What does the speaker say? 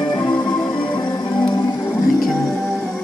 I can.